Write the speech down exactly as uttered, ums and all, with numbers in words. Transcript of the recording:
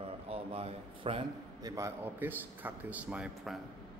All my friend in my office, cactus my friend.